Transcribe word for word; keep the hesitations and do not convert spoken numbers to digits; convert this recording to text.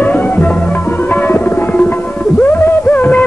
झूमे झूमे।